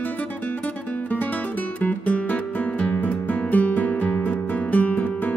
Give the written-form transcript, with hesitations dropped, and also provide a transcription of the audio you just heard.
(no speech)